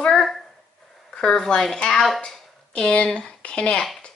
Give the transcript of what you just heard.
Over, curve line out, in, connect.